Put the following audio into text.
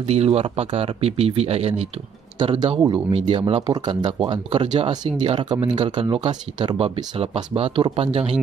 Di luar pagar PPVIN itu. Terdahulu, media melaporkan dakwaan pekerja asing diarahkan meninggalkan lokasi terbabit selepas beratur panjang hingga.